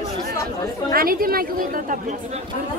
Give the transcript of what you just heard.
Ani de ma.